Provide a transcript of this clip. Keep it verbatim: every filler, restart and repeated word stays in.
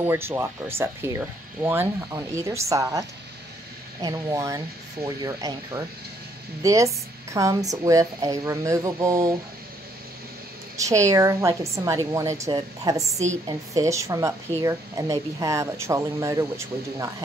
Storage lockers up here, one on either side and one for your anchor. This comes with a removable chair, like if somebody wanted to have a seat and fish from up here and maybe have a trolling motor, which we do not have.